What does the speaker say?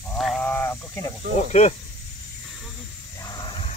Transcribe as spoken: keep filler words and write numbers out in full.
아, 꺾이네, 벌써. 오케이.